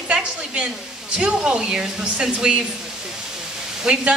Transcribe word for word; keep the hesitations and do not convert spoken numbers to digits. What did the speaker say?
It's actually been two whole years since we've we've done.